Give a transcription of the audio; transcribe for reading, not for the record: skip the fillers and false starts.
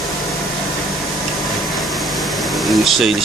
You can see the